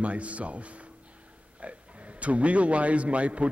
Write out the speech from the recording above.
Myself, to realize my